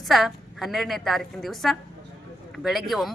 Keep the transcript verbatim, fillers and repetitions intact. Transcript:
ಹನ್ನೆರಡನೇ ತಾರೀಕಿನ ದಿವಸ ಬೆಳಗ್ಗೆ ಒಂಬತ್ತು.